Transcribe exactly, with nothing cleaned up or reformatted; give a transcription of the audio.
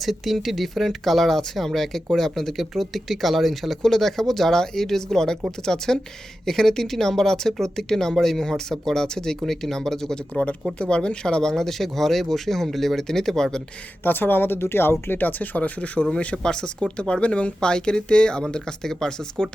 তিনটি different colour আছে, আমরা এক এক করে আপনাদেরকে প্রত্যেকটি কালার ইনশাল্লাহ খুলে দেখাবো। যারা এই ড্রেসগুলো অর্ডার করতে চাচ্ছেন, এখানে তিনটি নাম্বার আছে, প্রত্যেকটি নাম্বার এই হোয়াটসঅ্যাপ করা আছে, যে কোনো একটি নাম্বারে যোগাযোগ করে অর্ডার করতে পারবেন। সারা বাংলাদেশে ঘরে বসে হোম ডেলিভারিতে নিতে পারবেন। তাছাড়াও আমাদের দুটি আউটলেট আছে, সরাসরি শোরুমে এসে পারচেস করতে পারবেন এবং পাইকারিতে আমাদের কাছ থেকে পারচেস করতে।